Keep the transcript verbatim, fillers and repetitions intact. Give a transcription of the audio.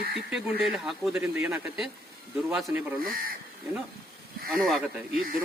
ತಿಪ್ಪೆ ಗುಂಡಿಯಲ್ಲಿ ಹಾಕುವುದರಿಂದ ಏನಾಗತ್ತೆ? ದುರ್ವಾಸನೆ ಬರಲು ಏನು ಅನುವಾಗತ್ತೆ. ಈ ದುರ್.